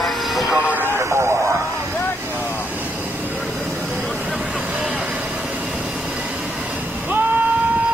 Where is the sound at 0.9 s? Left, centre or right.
Right.